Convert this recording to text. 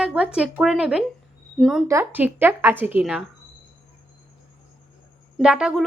একবার চেক করে নেবেন নুনটা ঠিকঠাক আছে কি না। ডাঁটাগুলো।